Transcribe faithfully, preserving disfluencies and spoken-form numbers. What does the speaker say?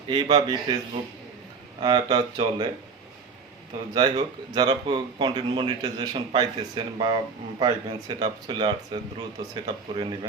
এইভাবেই ফেসবুকটা চলে। তো যাই হোক, যারা কন্টেন্ট মনিটাইজেশন পাইতেছেন বা পাইবেন, সেট আপ চলে আসছে, দ্রুত সেট আপ করে নেবেন।